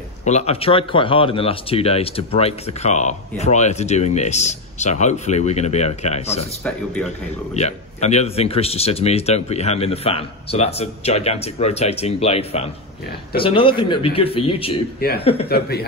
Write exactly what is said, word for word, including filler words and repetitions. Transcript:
Well, I've tried quite hard in the last two days to break the car Yeah. prior to doing this, so hopefully we're gonna be okay. So I suspect you'll be okay, but we'll yeah. see. And the other thing Chris just said to me is don't put your hand in the fan. So that's a gigantic rotating blade fan. Yeah. That's another thing that would be good for YouTube. Yeah, don't put your